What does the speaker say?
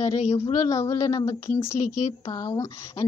எவ்வளோ லவ்வில் நம்ம கிங்ஸ்லிக்கு பாவம். அண்ட்.